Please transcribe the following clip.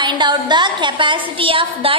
Find out the capacity of that.